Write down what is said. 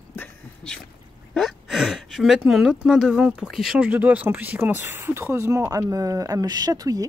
Je vais mettre mon autre main devant pour qu'il change de doigt, parce qu'en plus il commence foutreusement à me chatouiller.